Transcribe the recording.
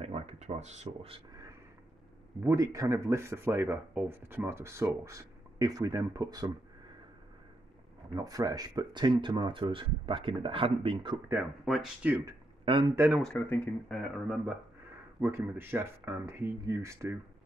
Make like a tomato sauce. Would it kind of lift the flavour of the tomato sauce if we then put some, not fresh, but tinned tomatoes back in it that hadn't been cooked down, like stewed? And then I was kind of thinking, I remember working with a chef, and he used to